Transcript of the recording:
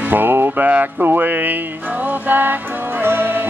Pull back away. Pull back away.